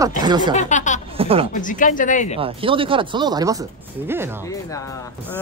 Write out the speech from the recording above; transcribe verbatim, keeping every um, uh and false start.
って書いてますからね。ほら。もう時間じゃないんだよ。はい、日の出からってそんなことあります？すげえな。すげえな。